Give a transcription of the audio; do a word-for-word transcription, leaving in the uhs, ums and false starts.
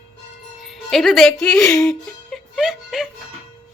একটু দেখি।